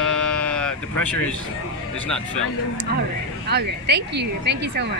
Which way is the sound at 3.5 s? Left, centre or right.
Right.